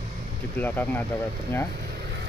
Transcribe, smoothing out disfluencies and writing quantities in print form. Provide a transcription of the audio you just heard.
Di belakang ada wipernya.